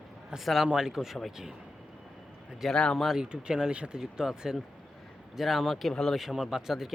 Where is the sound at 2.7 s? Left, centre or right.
Centre.